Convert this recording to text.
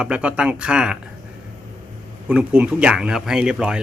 แล้วก็ตั้งค่า อุณหภูมิทุกอย่างนะครับให้เรียบร้อย